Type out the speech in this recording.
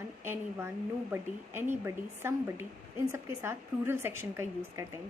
Anyone, nobody, anybody, somebody, इन सब के साथ प्लूरल सेक्शन का यूज़ करते हैं।